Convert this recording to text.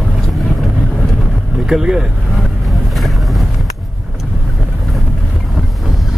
निकल गए।